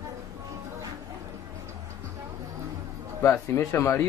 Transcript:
Basi imeshamaliza.